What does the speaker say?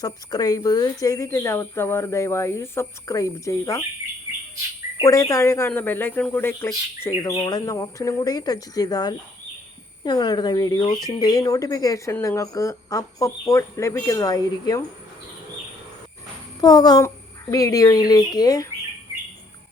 Subscribe ചെയ്തിട്ടില്ലാത്തവർ ദയവായി subscribe ചെയ്യുക. കൂടെ താഴെ കാണുന്ന ബെല്ലൈക്കൺ കൂടെ ക്ലിക്ക് ചെയ്ത് ഓൾ എന്ന ഓപ്ഷനും കൂടി ടച്ച് ചെയ്താൽ ഞങ്ങളിടുന്ന വീഡിയോസിന്റെ നോട്ടിഫിക്കേഷൻ നിങ്ങൾക്ക് അപ്പപ്പോൾ ലഭിക്കുന്നതായിരിക്കും. പോകാം വീഡിയോയിലേക്ക്.